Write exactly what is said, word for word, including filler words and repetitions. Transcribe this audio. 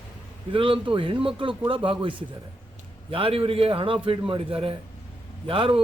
ಇದರಲ್ಲಂತೂ ಹೆಣ್ಮಕ್ಕಳು ಕೂಡ ಭಾಗವಹಿಸಿದ್ದಾರೆ. ಯಾರು ಇವರಿಗೆ ಹಣ ಫೀಡ್ ಮಾಡಿದ್ದಾರೆ, ಯಾರು?